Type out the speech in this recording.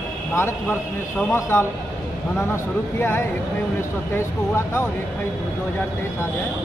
भारतवर्ष में 100वां साल मनाना शुरू किया है। 1 मई 1923 को हुआ था और 1 मई 2023 आज है।